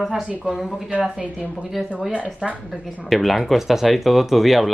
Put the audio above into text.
Arroz así con un poquito de aceite y un poquito de cebolla está riquísimo. Qué blanco, estás ahí todo tu día.